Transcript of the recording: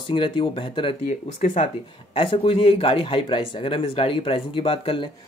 रहती है वो बेहतर रहती है। उसके साथ ही ऐसा कोई नहीं है कि गाड़ी हाई प्राइस है। अगर हम इस गाड़ी की प्राइसिंग की बात कर लें।